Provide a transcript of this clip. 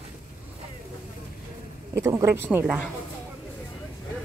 Itong grapes nila.